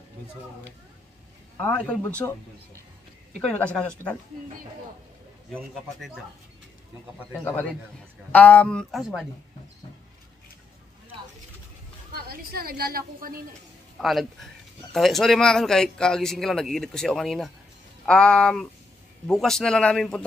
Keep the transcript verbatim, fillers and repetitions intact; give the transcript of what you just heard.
Bunso ko eh. Ah, ikaw yung bunso. Yung bunso. Ikaw yung nag-asikaso sa ospital? Hindi po. Yung kapatid daw. Yung kapatid. Yung kapatid. Um, ah, si Madi. Ah, alis na, naglalako kanina. Ah, nag... Kaya, sorry mga kasi kay kagising ko lang, nag-edit kasi ako kanina. Um, bukas na lang namin punta.